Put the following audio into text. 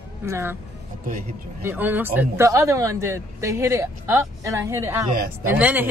No. I thought it hit your hand. It almost did. The other one did. They hit it up and I hit it out. Yes, and then it